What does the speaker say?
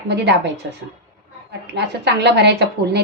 मध्ये दाबायचं असं असं चांगला भरायचा फूल, नाही.